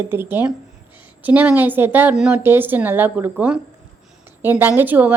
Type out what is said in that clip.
சேர்த்துருக்கேன். சின்ன வெங்காயம் சேர்த்தா இன்னும் டேஸ்ட்டு நல்லா கொடுக்கும். என் தங்கச்சி.